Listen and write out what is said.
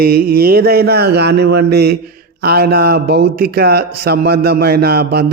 ఏదైనా కానివ్వండి, ఆయన భౌతిక సంబంధమైన.